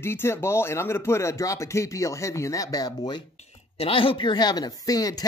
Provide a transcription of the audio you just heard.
Detent ball, and I'm going to put a drop of KPL Heavy in that bad boy. And I hope you're having a fantastic